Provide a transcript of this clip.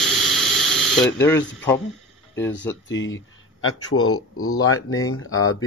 So there is the problem, is that the actual Lightning